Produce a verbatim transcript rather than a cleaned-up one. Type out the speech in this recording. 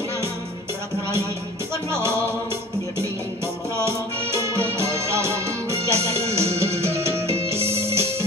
ណាប្រក្រៃកន្លងជាទីបងឡងគុំឲ្យចំចិត្ត។